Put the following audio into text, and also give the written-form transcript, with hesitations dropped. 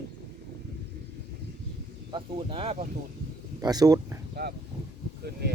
ปลาสูตรนะปลาสูตร ปลาสูตร ครับ ขึ้นนี่